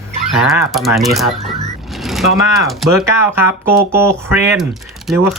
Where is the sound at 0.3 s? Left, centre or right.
Centre.